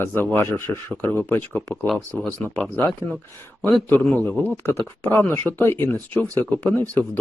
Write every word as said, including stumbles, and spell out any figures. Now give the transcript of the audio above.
Завваживши, що Кривопичко поклав свого снопа в затінок, вони турнули Володка так вправно, що той і не счувся, як опинився в.